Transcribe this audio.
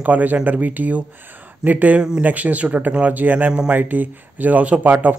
College under VTU, Nitte Meenakshi Institute of Technology, NMMIT, which is also part of